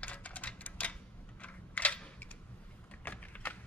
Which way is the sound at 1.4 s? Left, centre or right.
Left.